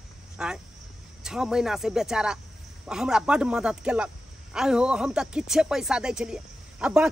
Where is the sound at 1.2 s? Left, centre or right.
Centre.